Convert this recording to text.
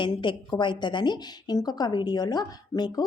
Length ఎక్కువ అవుతుందని ఇంకొక వీడియోలో మీకు.